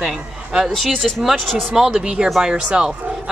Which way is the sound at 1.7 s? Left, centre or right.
Centre.